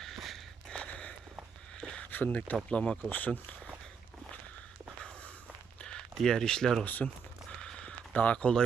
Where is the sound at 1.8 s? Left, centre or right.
Left.